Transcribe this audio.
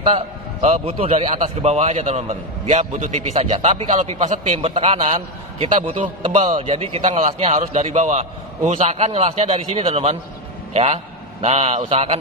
Kita butuh dari atas ke bawah aja teman-teman. Dia butuh tipis saja. Tapi kalau pipa steam bertekanan, kita butuh tebal. Jadi kita ngelasnya harus dari bawah. Usahakan ngelasnya dari sini teman-teman, ya. Nah, usahakan.